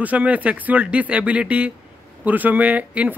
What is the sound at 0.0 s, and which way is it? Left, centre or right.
Speech, right.